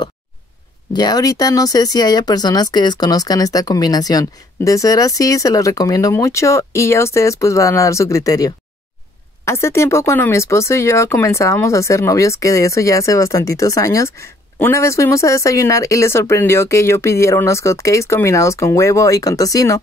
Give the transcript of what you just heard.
Ya ahorita no sé si haya personas que desconozcan esta combinación. De ser así, se los recomiendo mucho y ya ustedes pues van a dar su criterio. Hace tiempo, cuando mi esposo y yo comenzábamos a ser novios, que de eso ya hace bastantitos años, una vez fuimos a desayunar y le sorprendió que yo pidiera unos hot cakes combinados con huevo y con tocino.